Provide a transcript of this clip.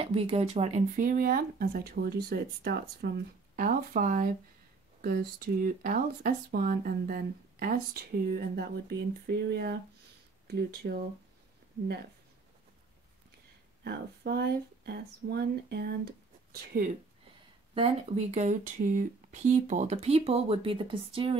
We go to our inferior, as I told you, so it starts from L5, goes to S1, and then S2, and that would be inferior gluteal nerve. L5, S1, and 2. Then we go to people. The people would be the posterior.